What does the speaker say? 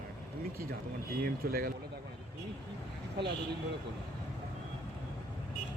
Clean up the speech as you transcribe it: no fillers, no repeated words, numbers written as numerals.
তুমি কি জানো, তোমার ডিএম চলে গেল। বলে দেখো না যে তুমি কি কি তাহলে এতদিন ধরে করলে।